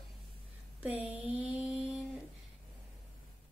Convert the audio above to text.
Pain.